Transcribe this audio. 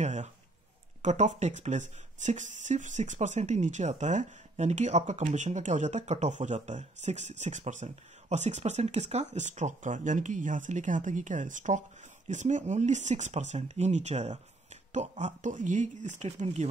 आया, cut off takes place, सिर्फ 6% ही नीचे आता है, यानी कि आपका कंबशन का क्या हो जाता है, कट ऑफ हो जाता है 6%। और 6% किसका, स्ट्रोक का, यानी कि यहाँ से लेकर यहाँ तक ये क्या है, स्ट्रोक, इसमें ओनली 6% ये नीचे आया। तो ये स्टेटमेंट गिवन।